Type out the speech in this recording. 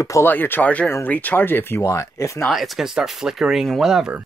Pull out your charger and recharge it if you want. If not, it's going to start flickering and whatever.